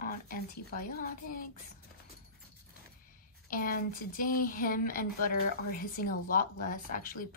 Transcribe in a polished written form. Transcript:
On antibiotics. And today him and Butter are hissing a lot less. Actually.